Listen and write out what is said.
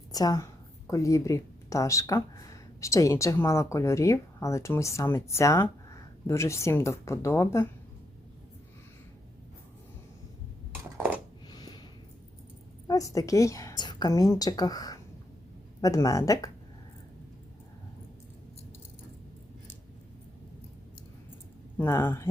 Ця колібрі пташка. Ще інших мало кольорів, але чомусь саме ця дуже всім до вподоби. Ось такий в камінчиках ведмедик. На